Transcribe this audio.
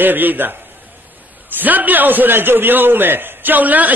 ပြိဿဇက်ပြအောင်ဆိုတာ ကြုတ်ပြောဦးမယ်။ ကြောက်လန်း။